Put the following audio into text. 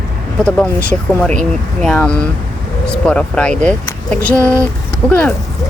Podobał mi się humor i miałam sporo frajdy. Także w ogóle.